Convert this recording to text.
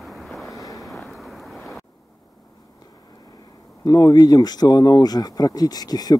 Но увидим, что оно уже практически все